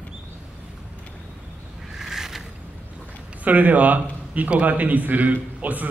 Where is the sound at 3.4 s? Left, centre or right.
Right.